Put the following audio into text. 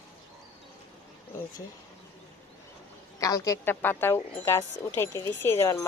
এই যে কালকে একটা পাতা গাছ উঠাইতে দিছি, এই যে আমার।